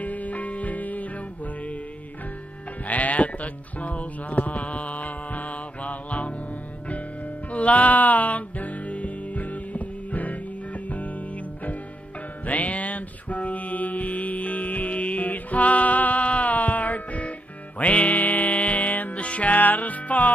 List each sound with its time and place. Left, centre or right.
0.0 s music: left
2.9 s music: left
7.5 s music: left